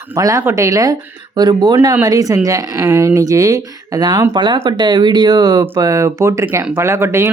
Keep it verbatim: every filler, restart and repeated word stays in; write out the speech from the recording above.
பலாக்கொட்டையில் ஒரு போண்டா மாதிரி செஞ்சேன் இன்றைக்கி. அதான் பலாக்கொட்டை வீடியோ இப்போ போட்டிருக்கேன். பலாக்கொட்டையும்.